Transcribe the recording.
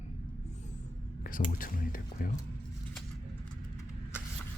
그래서 5,000원이 됐고요.